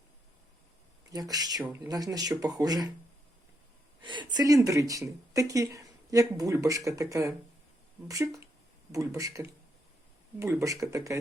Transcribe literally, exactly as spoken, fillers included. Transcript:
Як що? На, на що похоже? Циліндричний. Такий, як бульбашка така. Бжик, бульбашка. Бульбашка така.